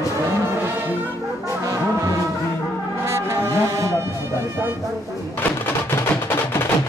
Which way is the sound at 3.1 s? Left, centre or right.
Right.